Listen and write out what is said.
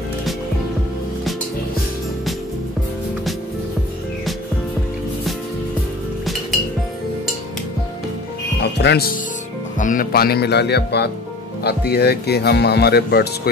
अब फ्रेंड्स हमने पानी मिला लिया। बात आती है कि हम हमारे बर्ड्स को